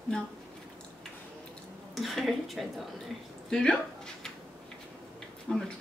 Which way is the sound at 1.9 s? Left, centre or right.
Centre.